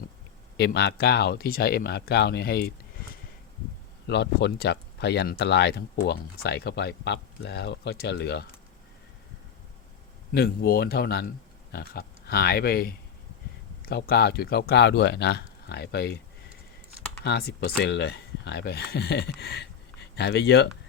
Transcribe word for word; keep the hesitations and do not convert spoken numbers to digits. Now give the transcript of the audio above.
เอ็ม อาร์ เก้า ที่ใช้ เอ็ม อาร์ เก้า นี่ให้ รอดพ้นจากภยันตรายทั้งปวง ใส่เข้าไปปั๊บแล้วก็จะเหลือ หนึ่ง โวลต์เท่านั้นนะครับ หายไป เก้าสิบเก้าจุดเก้าเก้า ด้วยนะ หายไป ห้าสิบเปอร์เซ็นต์เลย หายไป หายไปเยอะ